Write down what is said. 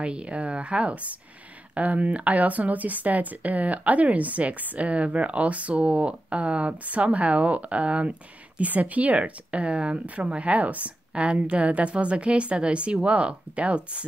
House. I also noticed that other insects were also somehow disappeared from my house. And that was the case that I see, well, without